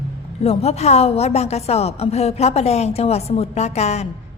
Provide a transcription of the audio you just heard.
หลวงพ่อเภาวัดบางกระสอบ อำเภอพระประแดง จังหวัดสมุทรปราการ